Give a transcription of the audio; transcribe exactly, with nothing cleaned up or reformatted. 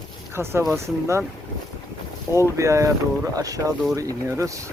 Kasabasından Olbia'ya doğru aşağı doğru iniyoruz.